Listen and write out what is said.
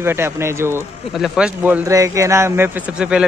बैठे अपने जो मतलब फर्स्ट बोल रहे हैं कि ना मैं सबसे पहले।